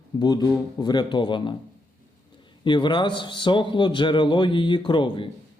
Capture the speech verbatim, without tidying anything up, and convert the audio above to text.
Буду врятована. І враз всохло джерело її крові.